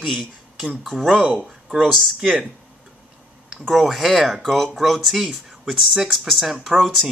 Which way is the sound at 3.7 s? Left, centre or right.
Centre.